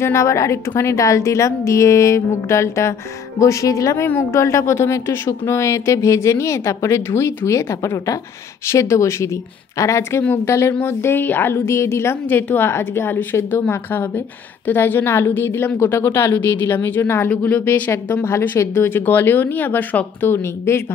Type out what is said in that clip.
জন্য আবার আরেকটুখানি ডাল দিলাম, দিয়ে মুগ ডালটা বসিয়ে দিলাম। এই মুগ ডালটা প্রথমে একটু শুকনো এতে ভেজে নিয়ে তারপরে ধুয়ে তারপর ওটা সেদ্ধ বসিয়ে দিই। আর আজকে মুগ ডালের মধ্যেই আলু দিয়ে দিলাম, যেহেতু আজকে আলু সেদ্ধ মাখা হবে, তো তাই জন্য আলু দিয়ে দিলাম, গোটা গোটা আলু দিয়ে দিলাম। এই জন্য আলুগুলো বেশ একদম ভালো সেদ্ধ হয়েছে, গলেও নি আবার শক্তও নেই, বেশ।